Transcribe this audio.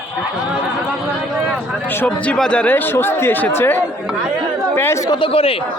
সবজি বাজারে স্বস্তি এসেছে। পেঁয়াজ কত করে?